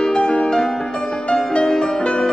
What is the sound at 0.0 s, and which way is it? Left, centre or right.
Music, left.